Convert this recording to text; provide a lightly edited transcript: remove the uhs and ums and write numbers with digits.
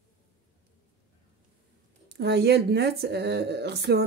ها هي البنات، غسلوها.